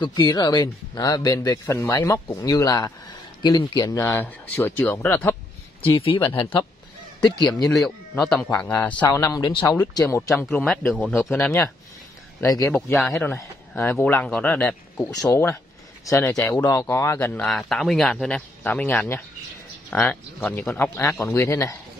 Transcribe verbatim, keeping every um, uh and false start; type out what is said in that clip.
Cực kỳ rất là bền. Đó, bền về phần máy móc cũng như là cái linh kiện uh, sửa chữa rất là thấp, chi phí vận hành thấp, tiết kiệm nhiên liệu, nó tầm khoảng uh, sau năm đến sáu lít trên một trăm ki lô mét đường hỗn hợp thôi anh em nhá. Đây ghế bọc da hết rồi này. À, vô lăng còn rất là đẹp, cụ số này. Xe này chạy ô đo có gần à, tám mươi ngàn thôi anh em, tám mươi ngàn nhá. Đấy, còn những con ốc ác còn nguyên hết này.